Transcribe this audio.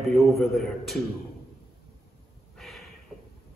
Be over there too.